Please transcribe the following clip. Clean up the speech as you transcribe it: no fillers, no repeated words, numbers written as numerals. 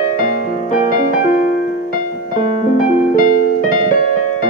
(no speech)